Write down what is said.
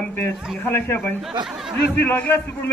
Pe tsini khala she bani. Lucy lo kela Superman.